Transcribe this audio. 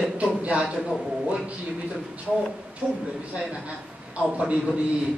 จุกยาจนโอ้โหครีมนี่จนโชกชุ่มเลยไม่ใช่นะฮะเอาพอดีพอดี